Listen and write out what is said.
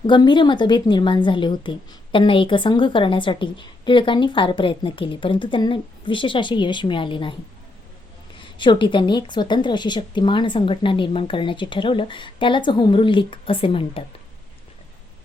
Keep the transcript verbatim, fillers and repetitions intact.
गंभीर मतभेद निर्माण झाले होते. त्यांना एकसंघ करण्यासाठी टिळकांनी फार प्रयत्न केले, परंतु त्यांना विशेष असे यश मिळाले नाही. शेवटी त्यांनी एक स्वतंत्र अशी शक्तिमान संघटना निर्माण करण्याचे ठरवलं. त्यालाच Home Rule league असे म्हणतात.